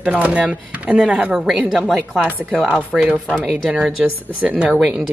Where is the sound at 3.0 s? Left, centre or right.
Right.